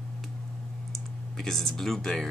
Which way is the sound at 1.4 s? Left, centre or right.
Centre.